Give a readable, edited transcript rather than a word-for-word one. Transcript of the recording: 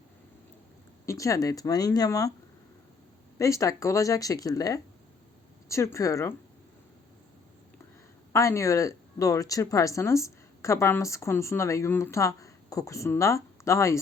2 adet vanilyamı 5 dakika olacak şekilde çırpıyorum. Aynı yöne doğru çırparsanız kabarması konusunda ve yumurta kokusunda daha iyi.